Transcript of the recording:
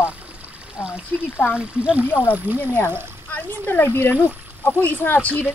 ꯁꯤꯒꯤ ꯇꯥꯟ ꯐꯤꯕꯝꯁꯤ ꯌꯧꯔꯕꯅꯤꯅꯅꯦ, ꯑꯥꯔꯃꯤ ꯑꯝꯇ ꯂꯩꯕꯤꯔꯅꯨ꯫ ꯑꯩꯈꯣꯏ ꯏꯁꯥ ꯁꯤꯔ꯫